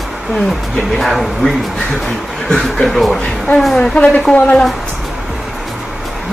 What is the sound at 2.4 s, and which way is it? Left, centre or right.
A woman's voice, centre.